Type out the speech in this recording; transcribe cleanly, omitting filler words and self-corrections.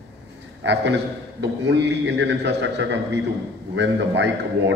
Afcons is the only Indian infrastructure company to win the Mike Award.